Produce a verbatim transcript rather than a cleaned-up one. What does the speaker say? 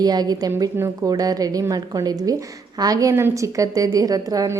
ರೆಡಿಯಾಗಿ ತಂಬಿಟ್ಟನ್ನು ಕೂಡ ರೆಡಿ ಮಾಡ್ಕೊಂಡಿದ್ವಿ. ಹಾಗೆ ನಮ್ಮ ಚಿಕ್ಕತ್ತೆದಿರ ಹತ್ರ.